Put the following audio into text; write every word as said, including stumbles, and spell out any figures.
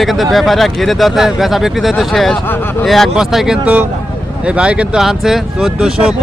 কিন্তু ব্যাপারীরা ঘিরে ধরতে বেচা বিক্রি যেহেতু শেষ, এই এক বস্তায় কিন্তু এই ভাই কিন্তু আনছে চোদ্দশো।